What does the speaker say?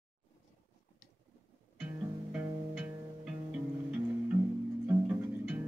(no speech)